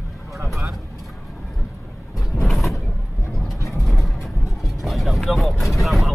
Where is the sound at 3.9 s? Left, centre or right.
Centre.